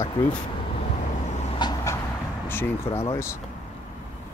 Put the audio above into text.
Black roof, machine cut alloys.